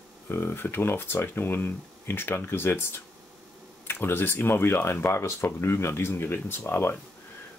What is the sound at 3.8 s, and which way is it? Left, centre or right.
Speech, left.